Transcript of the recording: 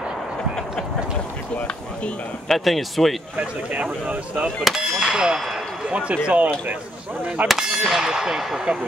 That thing is sweet. Catch the cameras and other stuff, but once it's all, I've been working on this thing for a couple of